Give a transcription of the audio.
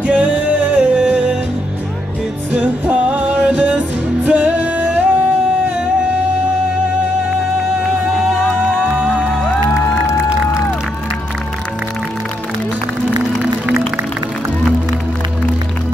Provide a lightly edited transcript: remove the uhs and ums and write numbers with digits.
Again. It's the hardest thing.